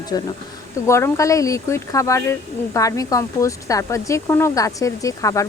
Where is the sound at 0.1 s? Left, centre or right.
Centre.